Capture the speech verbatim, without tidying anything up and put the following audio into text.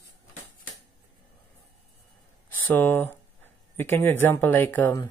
So we can give example like um,